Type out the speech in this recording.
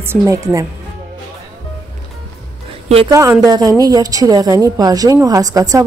Մեկն է։ Եկա ընդեղենի և չրեղենի բաժին ու հասկացա,